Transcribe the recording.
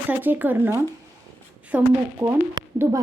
आयताचे कर्ण सम्मुख कोन दुभाजक.